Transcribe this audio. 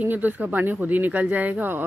तो इसका पानी खुद ही निकल जाएगा।